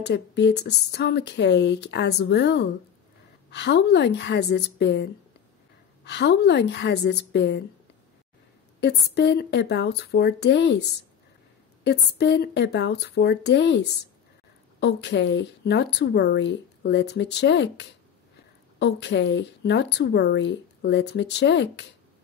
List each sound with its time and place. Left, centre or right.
0.0 s speech: left
8.8 s speech: left
11.8 s speech: left
14.8 s speech: left